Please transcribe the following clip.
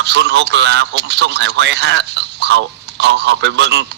06 ลาผมส่งให้พ่อเฮฮาเขาเอาเขาไปเบิ่ง